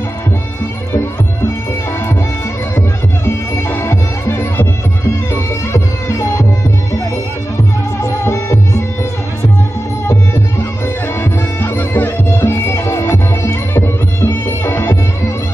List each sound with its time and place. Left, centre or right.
3.3 s music: left
8.0 s music: left
11.6 s music: left